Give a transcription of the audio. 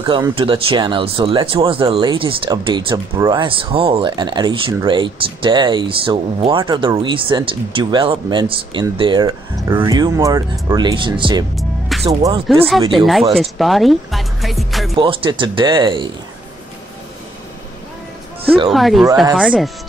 Welcome to the channel. So let's watch the latest updates of Bryce Hall and Addison Rae today. So what are the recent developments in their rumored relationship? So watch this Who has the video first nicest body? Posted today. Who parties the hardest?